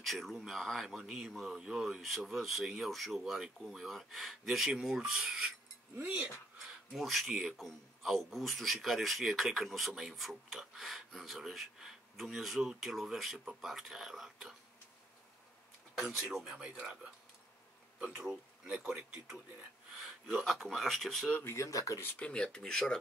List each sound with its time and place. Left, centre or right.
0.0 s speech: centre
5.9 s speech: right
7.0 s speech: centre
15.9 s speech: centre
16.5 s speech: centre
18.2 s speech: centre
21.5 s speech: left
22.2 s speech: centre